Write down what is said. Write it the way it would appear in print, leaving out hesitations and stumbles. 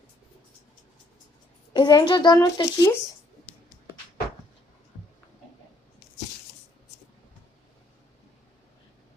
Is Angel done with the cheese?